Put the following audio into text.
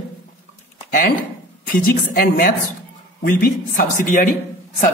And physics and maths will be subsidiary.